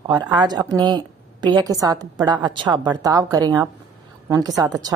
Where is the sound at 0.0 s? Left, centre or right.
Centre.